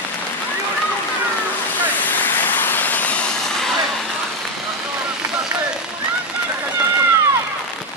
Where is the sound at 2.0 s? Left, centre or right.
Left.